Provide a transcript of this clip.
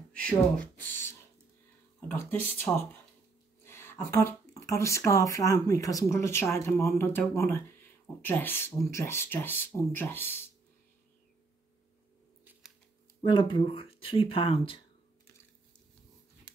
Shorts. I got this top. I've got a scarf round me because I'm going to try them on. I don't want to dress, undress, dress, undress. Willowbrook, £3.